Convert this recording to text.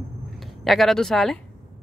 ¿Y a qué hora tú sales?